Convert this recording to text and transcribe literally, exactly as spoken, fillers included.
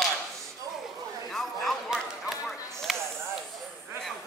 Now, now work, now work.